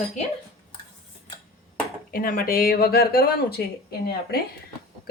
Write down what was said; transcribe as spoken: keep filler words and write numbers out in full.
શકીએ ને, એના માટે વઘાર કરવાનું છે, એને આપણે.